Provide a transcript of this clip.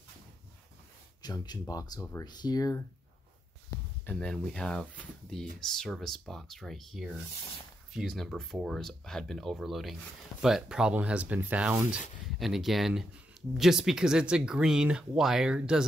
Junction box over here. And then we have the service box right here. Fuse number 4 had been overloading, but problem has been found. And again, just because it's a green wire doesn't